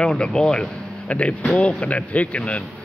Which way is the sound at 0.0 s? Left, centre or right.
Centre.